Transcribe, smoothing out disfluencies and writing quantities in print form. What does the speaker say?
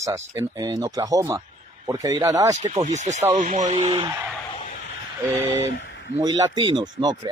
En Oklahoma, porque dirán: "Ah, es que cogiste estados muy latinos". No,